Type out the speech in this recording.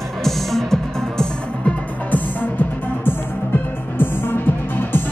(no speech)